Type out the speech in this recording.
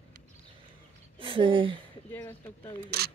Sí. Llega hasta Octavio.